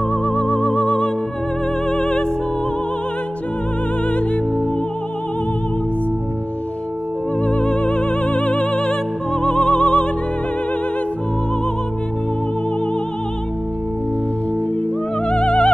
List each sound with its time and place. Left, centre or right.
0.1 s music: left
7.4 s music: left
15.2 s music: left